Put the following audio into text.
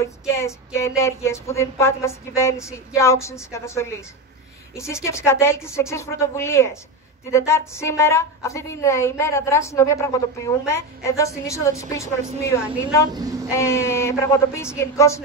Λογικές και ενέργειες που δίνουν πάτημα στην κυβέρνηση για όξυνση της καταστολής. Η σύσκεψη κατέληξε στις εξής πρωτοβουλίες. Την Τετάρτη σήμερα, αυτή την ημέρα δράσης την οποία πραγματοποιούμε, εδώ στην είσοδο της πύλης του Πανεπιστημίου Ιωαννίνων, πραγματοποίηση γενικών